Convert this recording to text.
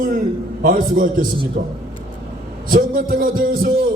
알 수가 있겠습니까? 선거 때가 되어서.